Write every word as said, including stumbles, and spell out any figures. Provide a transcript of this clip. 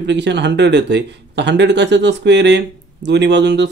Multiplication hundred येतं आहे. तर हंड्रेड कशाचा स्क्वेअर आहे? दोन्ही बाजूंचा.